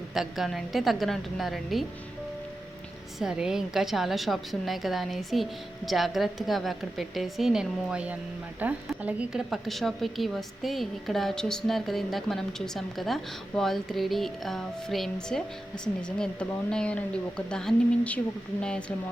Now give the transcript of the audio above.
తగ్గనంటే తగ్గనంటున్నారండి. సరే ఇంకా చాలా షాప్స్ ఉన్నాయి కదా అనేసి జాగ్రత్తగా అవి అక్కడ పెట్టేసి నేను మూవ్ అయ్యాను అనమాట. అలాగే ఇక్కడ పక్క షాప్కి వస్తే ఇక్కడ చూస్తున్నారు కదా, ఇందాక మనం చూసాం కదా wall 3D frames. అసలు నిజంగా ఎంత బాగున్నాయోనండి, ఒక దాన్ని మించి ఒకటి ఉన్నాయి అసలు.